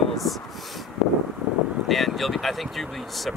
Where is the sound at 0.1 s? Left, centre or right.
Centre.